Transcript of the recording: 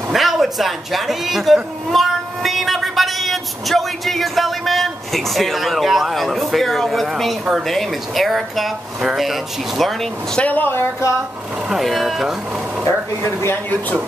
Now it's on, Johnny. Good morning, everybody. It's Joey G, your deli man. Takes me a little while to figure that out. A new girl with me. Her name is Erica, and she's learning. Say hello, Erica. Hi, Erica. Erica, you're going to be on YouTube.